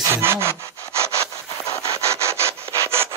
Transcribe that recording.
No.